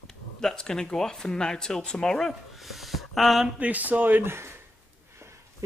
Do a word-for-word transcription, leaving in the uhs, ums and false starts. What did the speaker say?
That's gonna go off and now till tomorrow. Um, this side.